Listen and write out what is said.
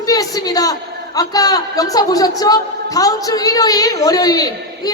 준비했습니다. 아까 영상 보셨죠? 다음 주 일요일, 월요일.